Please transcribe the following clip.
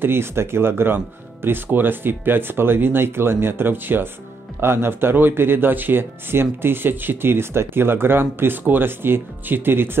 300 кг при скорости 5,5 км в час, а на второй передаче 7400 кг при скорости 4.